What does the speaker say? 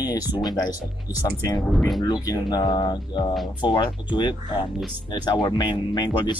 Is to win the ISL. It's something we've been looking forward to it, and it's our main goal this.